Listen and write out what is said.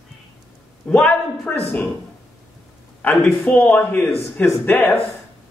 While in prison and before his death,